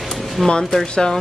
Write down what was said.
Month or so.